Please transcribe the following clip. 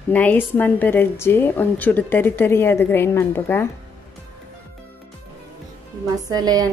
Nice ಮನ್ಪೆರೆಜ್ಜಿ ಒಂಚೂರು ತರಿ ತರಿಯಾದ grind ಮನ್ಪುಗ. ಮಸಾಲೆ.